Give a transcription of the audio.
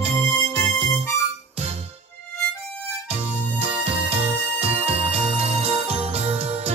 (no speech)